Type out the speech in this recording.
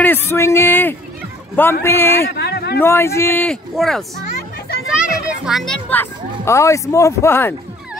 It is swingy, bumpy, noisy. What else? Sir, it is fun than bus. Oh, it's more fun.